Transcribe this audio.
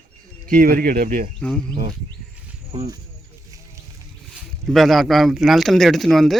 Key வரைக்கும் எடு அப்படியே. ஃபுல். இப்போ அதை நிலத்துலேருந்து எடுத்துன்னு வந்து.